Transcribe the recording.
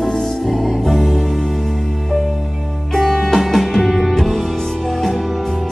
Stay.